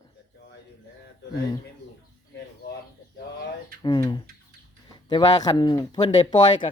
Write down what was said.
ก็จ่อยอยู่แหล้ว ตัวใดแม่ลูก แม่ลูกอ่อนก็จ่อย แต่ว่าคันเพิ่นได้ปล่อยก็